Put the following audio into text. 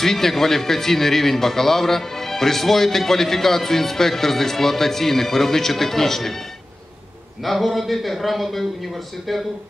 Освітньо-кваліфікаційний рівень бакалавра, присвоїти кваліфікацію інспектор з експлуатаційних виробничо-технічних. Нагородити грамотою університету.